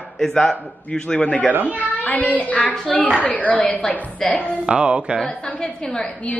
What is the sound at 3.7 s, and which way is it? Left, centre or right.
Speech, left.